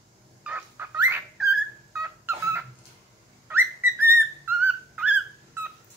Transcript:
(no speech)